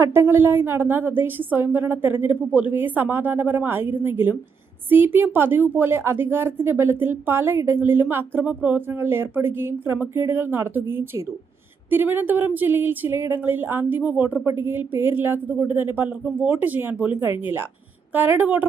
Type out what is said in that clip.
ഘട്ടങ്ങളിലായി നടന്ന തദ്ദേശ സ്വയംഭരണ തെരഞ്ഞെടുപ്പ് പൊതുവെ സമാധാനപരമായിരുന്നെങ്കിലും CPM പതിവ് പോലെ അധികാരത്തിന്റെ ബലത്തിൽ പലയിടങ്ങളിലും അക്രമ പ്രവർത്തനങ്ങളിൽ ഏർപ്പെടുകയും ക്രമക്കേടുകൾ നടത്തുകയും ചെയ്തു. തിരുവനന്തപുരം ജില്ലയിൽ ചിലയിടങ്ങളിൽ അന്തിമ വോട്ടർ പട്ടികയിൽ പേരില്ലാത്തതുകൊണ്ട് തന്നെ പലർക്കും വോട്ട് ചെയ്യാൻ പോലും കഴിഞ്ഞില്ല. കരട് വോട്ടർ